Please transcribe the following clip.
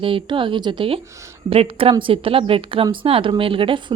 ಹಿಟ್ಟು ಹಾಗೆ ಜೊತೆಗೆ ಬ್ರೆಡ್ ಕ್ರಮ್ಸ್ ಇತ್ತಲ್ಲ, ಬ್ರೆಡ್ ಕ್ರಮ್ಸ್ನ ಅದ್ರ ಮೇಲ್ಗಡೆ ಫುಲ್.